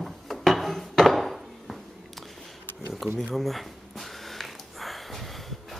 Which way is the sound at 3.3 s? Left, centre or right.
Centre.